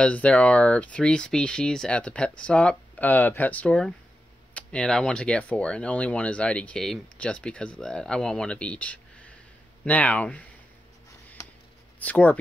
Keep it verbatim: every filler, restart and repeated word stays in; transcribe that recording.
There are three species at the pet shop, uh, pet store, and I want to get four, and only one is I D K, just because of that. I want one of each. Now, Scorpion.